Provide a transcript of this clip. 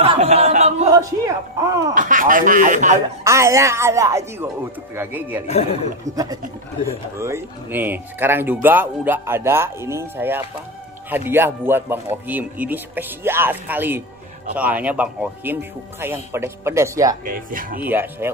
Oh, siap. Ah. Ala ala aja gua untuk gak geger ini. Nih, sekarang juga udah ada ini saya apa? Hadiah buat Bang Ohim. Ini spesial sekali. Soalnya Bang Ohim suka yang pedas-pedas ya. Oke, siap. Iya, saya.